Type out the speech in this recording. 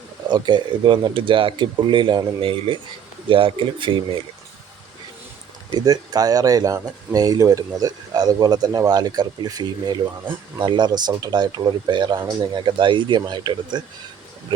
Okay, ഇത് വന്നിട്ട് ജാക്കിപ്പുള്ളിയിലാണ് mail, ജാക്കിൽ female. ഇത് കയറയിലാണ് മെയിൽ വരുന്നത്. അതുപോലെ തന്നെ വാലിക്കറുപ്പിൽ ഫീമെയിലുമാണ്. നല്ല റിസൾട്ടഡ് ആയിട്ടുള്ളൊരു പെയറാണ്. നിങ്ങൾക്ക് ധൈര്യമായിട്ടെടുത്ത്.